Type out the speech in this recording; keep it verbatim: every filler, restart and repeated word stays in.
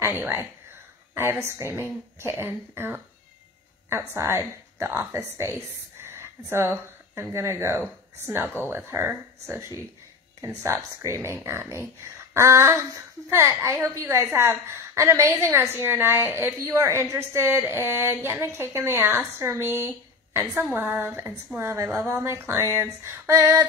Anyway, I have a screaming kitten out outside the office space. So I'm gonna go snuggle with her so she can stop screaming at me. Um, but I hope you guys have an amazing rest of your night. If you are interested in getting a kick in the ass from me and some love and some love, I love all my clients, whether that's